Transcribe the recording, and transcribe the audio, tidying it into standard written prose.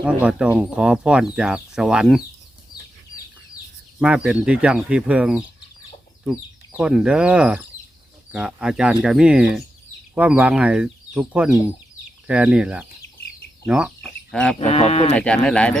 มันก็ต้องขอพรจากสวรรค์ มาเป็นที่จังที่เพิงทุกคนเด้อก็อาจารย์ก็มีความหวังให้ทุกคนแค่นี้แหละเนาะ ครับก็ขอบคุณอาจารย์หลายๆเด้อ